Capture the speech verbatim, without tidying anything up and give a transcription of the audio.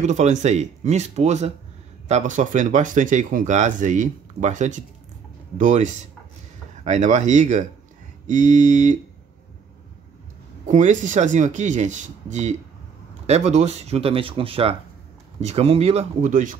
Eu tô falando isso aí? Minha esposa tava sofrendo bastante aí com gases aí, bastante dores aí na barriga. E com esse chazinho aqui, gente, de erva doce, juntamente com chá de camomila, os dois.